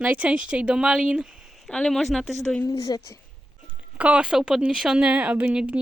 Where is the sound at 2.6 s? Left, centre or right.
Left.